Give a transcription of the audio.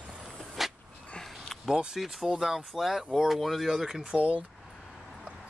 Both seats fold down flat, or one or the other can fold.